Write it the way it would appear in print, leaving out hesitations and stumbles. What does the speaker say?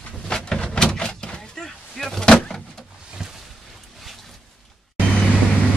Right there. Beautiful.